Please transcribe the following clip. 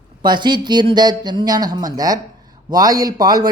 பசி தீர்ந்த திருஞான சம்பந்தர் வாயில் பால்.